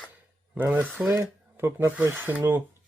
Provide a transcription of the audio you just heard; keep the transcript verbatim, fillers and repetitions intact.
Нанесли на площину.